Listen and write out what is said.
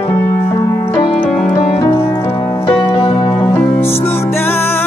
Slow down.